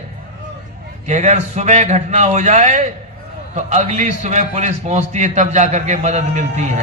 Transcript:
कि अगर सुबह घटना हो जाए तो अगली सुबह पुलिस पहुंचती है, तब जाकर के मदद मिलती है।